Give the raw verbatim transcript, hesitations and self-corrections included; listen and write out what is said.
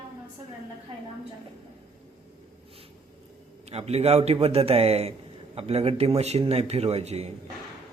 आम्हाला सगळ्यांना खायला आमच्या. आपली गावठी पद्धत आहे, आपल्याकडे ती मशीन नाही फिरवायची.